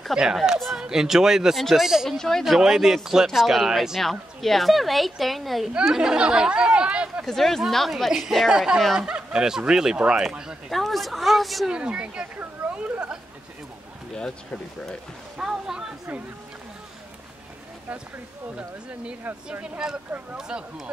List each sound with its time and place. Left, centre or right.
0.1 s a woman's voice: centre
2.0 s speech: centre
2.6 s a woman's voice: centre
5.9 s speech: centre
7.2 s a woman's voice: centre
10.7 s a woman's voice: centre
11.7 s speech: right
12.7 s a sound: right
14.1 s speech: centre
15.3 s speech: centre
19.8 s speech: centre